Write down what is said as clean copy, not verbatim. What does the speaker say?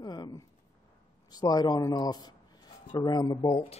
slide on and off around the bolt.